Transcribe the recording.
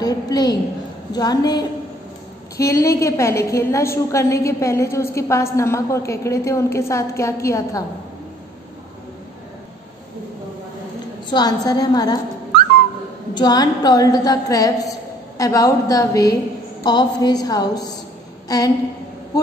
Playing? John ने खेलने के पहले, खेलना शुरू करने के पहले जो उसके पास नमक और केकड़े थे उनके साथ क्या किया था? सो आंसर है हमारा, John told the crabs about the way of his house and put